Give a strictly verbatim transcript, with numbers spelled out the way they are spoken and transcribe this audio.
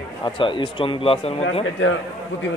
আচ্ছা, স্টোন গ্লাসের মধ্যে। এটা।